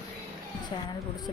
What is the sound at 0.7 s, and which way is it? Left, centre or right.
Speech, left.